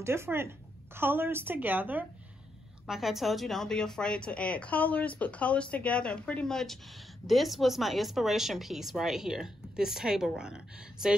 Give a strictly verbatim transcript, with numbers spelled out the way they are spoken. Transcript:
Different colors together. Like I told you, don't be afraid to add colors, put colors together, and pretty much this was my inspiration piece right here, this table runner. So